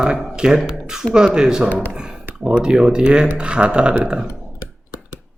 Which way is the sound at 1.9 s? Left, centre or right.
Centre.